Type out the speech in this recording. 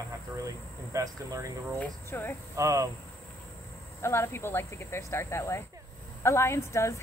Have to really invest in learning the rules. Sure. A lot of people like to get their start that way. Alliance does